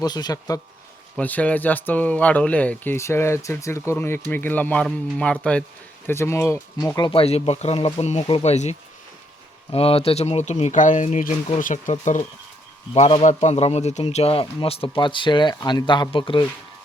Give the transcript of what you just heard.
बसू शकतात. पण शेळ्या जास्त वाढवल्या की शेळ्या चिडचिड करून एकमेकींना मारतायत. त्याच्यामुळं मोकळं पाहिजे, बकरांना पण मोकळं पाहिजे. त्याच्यामुळं तुम्ही काय नियोजन करू शकता, तर 12 बाय 15मध्ये तुमच्या मस्त 5 शेळ्या आणि 10 बकरं.